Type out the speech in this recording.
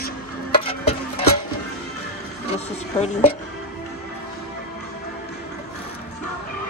This is pretty.